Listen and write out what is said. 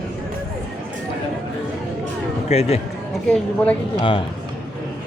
Okey, Ji. Okey, jumpa lagi, Ji. Ha.